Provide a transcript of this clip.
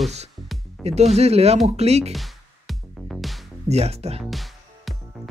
Entonces le damos clic, ya está.